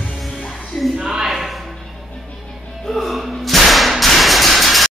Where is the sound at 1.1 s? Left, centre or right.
Centre.